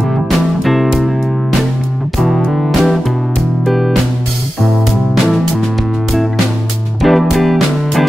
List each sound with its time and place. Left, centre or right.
0.7 s music: centre
2.1 s music: centre
7.0 s music: centre